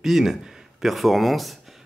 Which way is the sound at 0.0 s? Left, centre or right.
Centre.